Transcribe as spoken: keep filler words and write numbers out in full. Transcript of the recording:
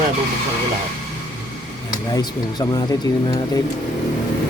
Bubuksan ko lahat. Ayan guys, bubuksan muna natin, tingnan natin.